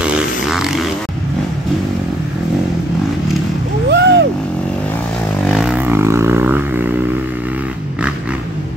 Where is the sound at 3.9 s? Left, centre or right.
Right.